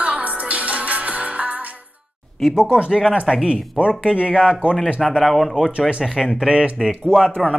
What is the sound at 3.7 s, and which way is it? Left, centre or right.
Speech, right.